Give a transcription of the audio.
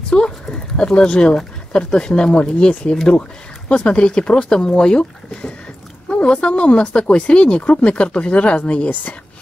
Отложила картофельная моль, если вдруг. Вот смотрите, просто мою. Ну, в основном у нас такой средний, крупный картофель, разный есть.